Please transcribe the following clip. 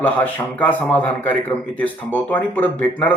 हा शंका समाधान कार्यक्रम इथेच थांबवतो आणि परत भेटणार.